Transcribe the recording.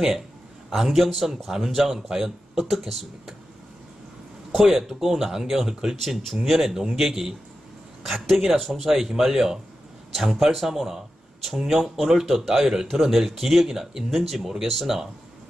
안경 쓴 관운장은 과연 어떻겠습니까? 코에 두꺼운 안경을 걸친 중년의 농객이 가뜩이나 송사에 휘말려 장팔사모나 청룡 언월도 따위를 드러낼 기력이나 있는지 모르겠으나.